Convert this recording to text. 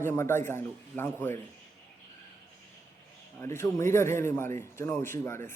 ချင်းမတိုက်ဆိုင်လို့လမ်းခွဲတယ်။တချို့မေးတဲ့ထဲလေးမှာလေကျွန်တော်ရှိပါတယ်။